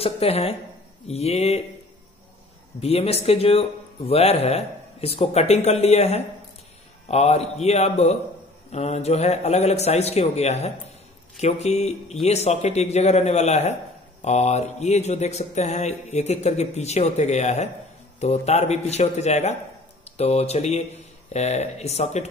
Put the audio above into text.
सकते हैं ये बीएमएस के जो वायर है इसको कटिंग कर लिया है और ये अब जो है अलग अलग साइज के हो गया है, क्योंकि ये सॉकेट एक जगह रहने वाला है और ये जो देख सकते हैं एक एक करके पीछे होते गया है, तो तार भी पीछे होते जाएगा। तो चलिए इस सॉकेट।